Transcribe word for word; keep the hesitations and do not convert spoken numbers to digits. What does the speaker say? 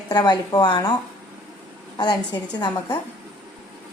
എത്ര വലിപ്പമാണോ അതനുസരിച്ച് നമുക്ക്.